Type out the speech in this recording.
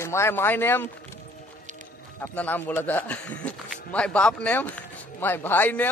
My name, अपना नाम बोला था, माय बाप नेम, my भाई नेम।